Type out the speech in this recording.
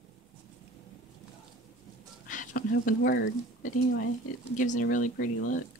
I don't know the word, but anyway, it gives it a really pretty look.